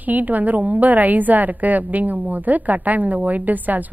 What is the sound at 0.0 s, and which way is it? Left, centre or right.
A woman's voice, right.